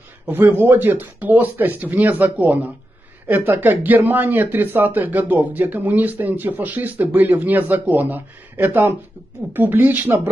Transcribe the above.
Выводит в плоскость вне закона. Это как Германия 30-х годов, где коммунисты и антифашисты были вне закона. Это публично.